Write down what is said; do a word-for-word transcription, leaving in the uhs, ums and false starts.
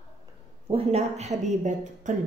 وهنا حبيبات قلبي.